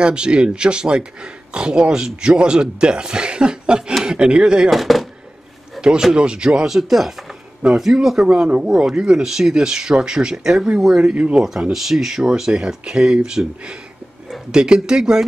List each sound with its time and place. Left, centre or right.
0.0 s a man's voice: centre
4.6 s speech: centre
5.8 s a sound: centre
6.1 s speech: centre
6.7 s speech: centre
8.5 s a man's voice: centre
11.7 s speech: centre